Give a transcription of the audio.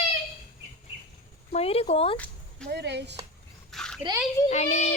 मयुरी कोण? मयुरेश. आणि.